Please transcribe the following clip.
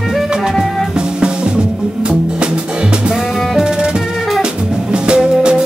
(no speech)